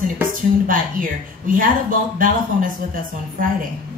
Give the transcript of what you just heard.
And it was tuned by ear. We had a balafonist with us on Friday.